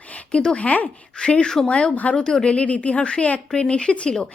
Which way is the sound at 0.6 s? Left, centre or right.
Left.